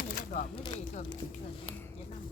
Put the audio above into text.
นี่ดอกไม่ได้เกิดเก็บน้ำ